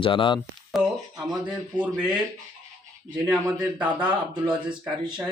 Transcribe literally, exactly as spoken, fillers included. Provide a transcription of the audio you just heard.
জানান। আমাদের পূর্বের যিনি আমাদের দাদা আব্দুল আজিজ কারি সাহেব।